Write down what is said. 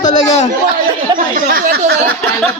Talaga.